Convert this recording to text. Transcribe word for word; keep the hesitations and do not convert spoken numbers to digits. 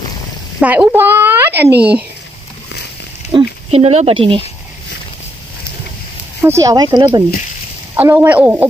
หลายอุบาทอันนี้ อืมเห็นแล้วเลิกบัดทีนี้ เขาสิเอาไว้ก็เลิกบัดนี้ เอาลงไว้โอ่ง